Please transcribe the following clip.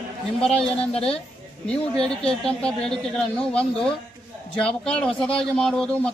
ಹಿಂಬರ ಏನೆಂದರೆ, ನೀವು ಬೇಡಿಕೆ ಇಟ್ಟಂಥ ಬೇಡಿಕೆಗಳನ್ನು ಒಂದು ಜಾಬ್ ಕಾರ್ಡ್ ಹೊಸದಾಗಿ ಮಾಡುವುದು.